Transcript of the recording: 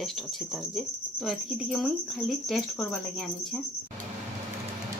Test ଅଛି ତାର୍ ଯେ। ତ ଏତ୍କି ଟିକେ ମୁଇଁ ଖାଲି ଟେଷ୍ଟ କରବାର୍ ଲାଗି ଆନିଛେଁ।